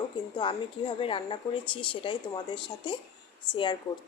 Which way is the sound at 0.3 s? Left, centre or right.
Centre.